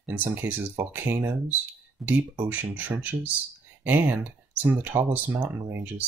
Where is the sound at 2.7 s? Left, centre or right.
Right.